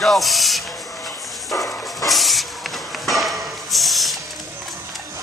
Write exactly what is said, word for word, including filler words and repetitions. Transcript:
Go.